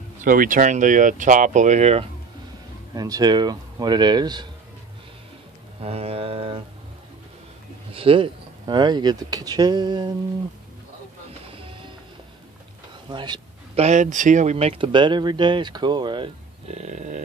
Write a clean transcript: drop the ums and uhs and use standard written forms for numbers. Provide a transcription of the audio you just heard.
So we turn the top over here into what it is. That's it. All right, you get the kitchen. Nice bed. See how we make the bed every day? It's cool, right? Yeah.